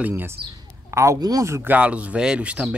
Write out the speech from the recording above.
Galinhas. Alguns galos velhos também.